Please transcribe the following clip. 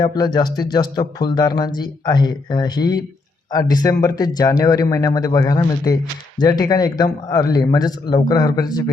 आपल्याला जास्तीत जास्त फुलधारणा जी आहे ही डिसेंबर ते जानेवारी महिन्यामध्ये बघायला मिळते. ज्या ठिकाणी एकदम अर्ली म्हणजेच लवकर हरभऱ्याची.